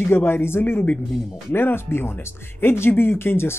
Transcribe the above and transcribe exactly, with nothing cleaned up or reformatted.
Gigabyte is a little bit minimal. Let us be honest. eight G B you can just